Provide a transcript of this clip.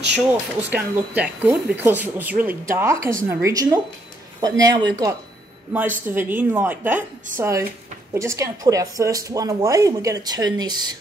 Sure if it was going to look that good because it was really dark as an original, but now we've got most of it in like that. So we're just going to put our first one away and we're going to turn this.